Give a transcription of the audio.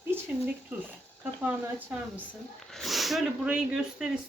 Bir çimdik tuz. Kapağını açar mısın? Şöyle burayı göster.